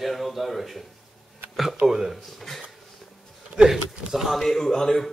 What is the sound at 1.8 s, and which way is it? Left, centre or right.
Speech, centre.